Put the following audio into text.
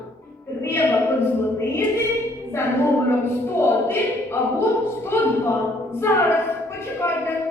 Треба подзвонити за номером 101 або 102. Зараз, почекайте.